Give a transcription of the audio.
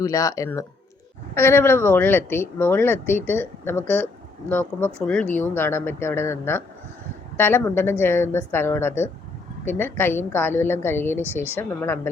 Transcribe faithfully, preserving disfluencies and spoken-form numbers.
എന്ന്. അങ്ങനെ നമ്മൾ മുകളിലെത്തി. മുകളിലെത്തിയിട്ട് നമുക്ക് നോക്കുമ്പോൾ ഫുൾ വ്യൂവും കാണാൻ പറ്റും അവിടെ നിന്നാൽ. തല മുണ്ഡനം ചെയ്യുന്ന സ്ഥലമാണത്. പിന്നെ കൈയും കാലും എല്ലാം കഴുകിയതിന് ശേഷം നമ്മൾ അമ്പലം.